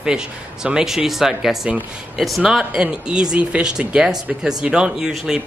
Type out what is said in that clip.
Fish. So make sure you start guessing. It's not an easy fish to guess because you don't usually